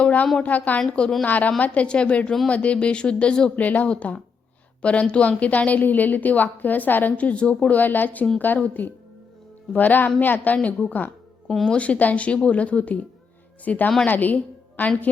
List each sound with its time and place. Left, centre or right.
0.0 s a sound: left
0.4 s speech: left
0.8 s a woman's voice: centre
1.2 s a woman's voice: left
3.5 s a woman's voice: left
7.7 s a woman's voice: left
11.4 s speech: centre
11.8 s a woman's voice: left